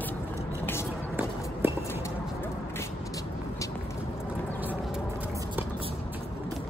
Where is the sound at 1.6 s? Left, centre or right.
Centre.